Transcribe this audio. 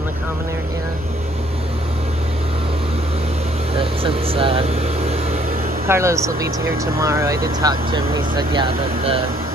In the common area. But since Carlos will be here tomorrow, I did talk to him and he said, yeah, that the